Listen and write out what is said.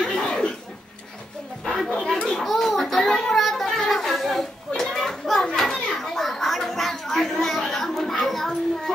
Oo, 3 rato.